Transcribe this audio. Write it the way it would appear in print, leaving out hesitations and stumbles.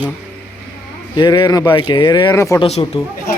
ಏರೇರ್ನ ಬಾಯ್ಕೆ, ಏರೇರ್ನ photo shoot.